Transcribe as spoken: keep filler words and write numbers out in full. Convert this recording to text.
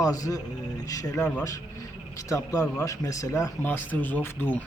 Bazı e, şeyler var. Kitaplar var. Mesela Masters of Doom.